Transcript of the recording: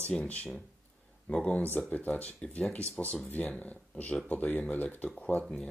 Pacjenci mogą zapytać, w jaki sposób wiemy, że podajemy lek dokładnie.